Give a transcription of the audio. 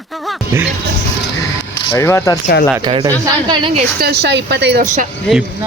50 ವರ್ಷ ಅಲ್ಲ, ಕರೆಕ್ಟಾಗಿ. ಶಶಾಂಕ್ ಅಣ್ಣಂಗೆ ಎಷ್ಟು ವರ್ಷ? 25 ವರ್ಷ.